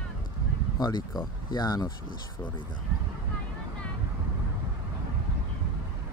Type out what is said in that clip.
Alika, János és Florida.